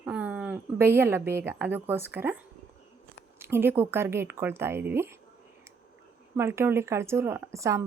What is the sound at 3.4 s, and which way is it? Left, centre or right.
Speech, centre.